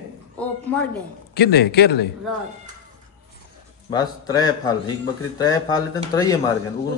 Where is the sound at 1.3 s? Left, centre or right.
Left.